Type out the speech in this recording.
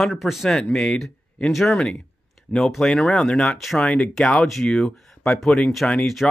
100% made in Germany. No playing around. They're not trying to gouge you by putting Chinese